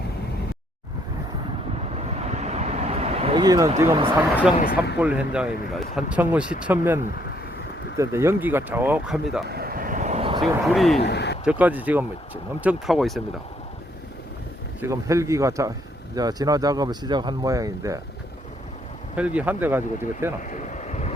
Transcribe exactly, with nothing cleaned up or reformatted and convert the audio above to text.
여기는 지금 산청 산불 현장입니다. 산청군 시천면 일단 연기가 자욱합니다. 지금 불이 저까지 지금 엄청 타고 있습니다. 지금 헬기가 자, 이제 진화 작업을 시작한 모양인데 헬기 한 대 가지고 지금 되나 지금.